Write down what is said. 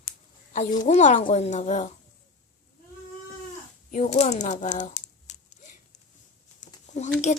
아, 요거 말한 거였나봐요. 요거였나봐요. 그럼 한 개.